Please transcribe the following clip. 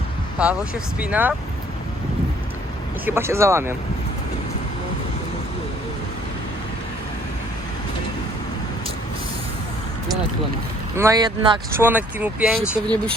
Paweł się wspina i chyba się załamie. No jednak członek teamu 5. Pewnie byś.